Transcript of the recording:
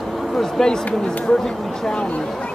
First baseman is vertically challenged.